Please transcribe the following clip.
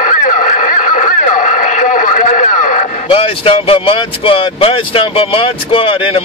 Bye, Stompa Mod Squad. Bye, Stompa Mod Squad. In the